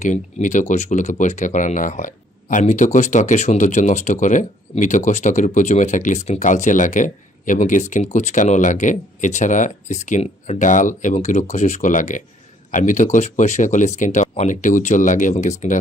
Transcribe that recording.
মৃত কোষগুলোকে পরিষ্কার করা না হয়। আর মৃত কোষ ত্বকের সৌন্দর্য নষ্ট করে। মৃত কোষ ত্বকের উপর জমে থাকলে স্কিন কালচে লাগে এবং স্কিন কুচকানো লাগে। এছাড়া স্কিন ডাল এবং কি রুক্ষ শুষ্ক লাগে। আর মৃত কোষ পরিষ্কার করলে স্কিনটা অনেকটা উজ্জ্বল লাগে এবং স্কিনটা।